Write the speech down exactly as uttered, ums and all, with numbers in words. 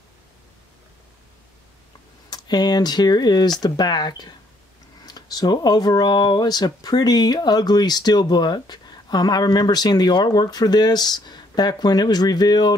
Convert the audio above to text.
And here is the back. So overall, it's a pretty ugly steelbook. Um, I remember seeing the artwork for this back when it was revealed.